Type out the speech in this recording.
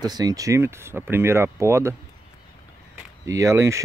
Centímetros, a primeira poda, e ela encheu.